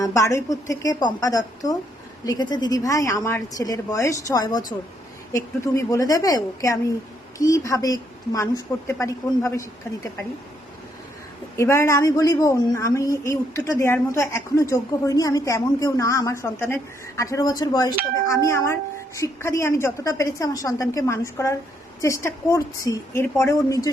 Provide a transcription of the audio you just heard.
বারুইপুর থেকে পম্পা দত্ত লিখেছে, দিদি ভাই আমার ছেলের বয়স 6 বছর, একটু তুমি বলে দেবে ওকে আমি কিভাবে মানুষ করতে পারি, কোনভাবে শিক্ষা দিতে পারি? এবার আমি বলি, বোন আমি এই উত্তরটা দেওয়ার মতো এখনও যোগ্য হইনি, আমি তেমন কেউ না। আমার সন্তানের 18 বছর বয়স, তবে আমি আমার শিক্ষা দিয়ে আমি যতটা পেরেছি আমার সন্তানকে মানুষ করার চেষ্টা করছি। এরপরে ওর নিজস্ব।